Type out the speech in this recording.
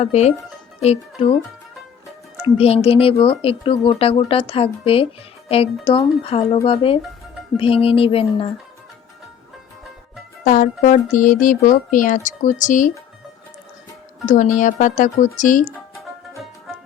একটু ভেঙে নেব, একটু গোটা গোটা থাকবে, একদম ভালোভাবে ভেঙে নেবেন না। তারপর দিয়ে দিব পেঁয়াজ কুচি, ধনিয়া পাতা কুচি।